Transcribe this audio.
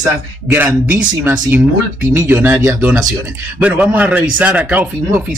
Grandísimas y multimillonarias donaciones. Bueno, vamos a revisar acá un